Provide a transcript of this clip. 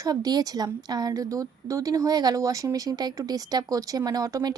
সব দিয়েছিলাম। আর দুদিন হয়ে গেল ওয়াশিং মেশিনটা একটু ডিস্টার্ব করছে, মানে অটোমেটিক।